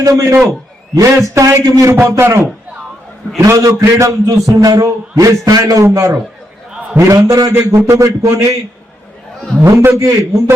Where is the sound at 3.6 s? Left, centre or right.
Right.